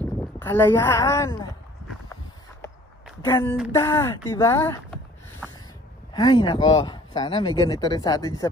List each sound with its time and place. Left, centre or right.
0.0 s speech: centre
3.3 s speech: centre
6.1 s speech: centre